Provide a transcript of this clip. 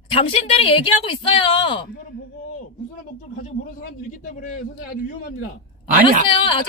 당신들이 얘기하고 있어요. 이거를 보고 불순한 목적을 가지고 보는 사람들이 있기 때문에 선생님 아주 위험합니다. 아니, 알았어요.